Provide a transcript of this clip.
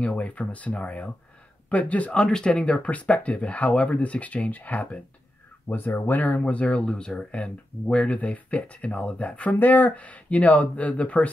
Away from a scenario, but just understanding their perspective and however this exchange happened. Was there a winner and was there a loser, and where do they fit in all of that? From there, the person